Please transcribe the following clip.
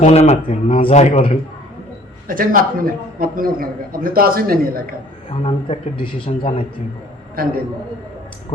ফোনে মারতেন না, যাই করেন। আচ্ছা, মাতমুনে মাতমুনে আপনার, আপনি তো আছেন না নি এলাকা? এখন আমি তো একটা ডিসিশন জানাইতে হইব। কান্দেন।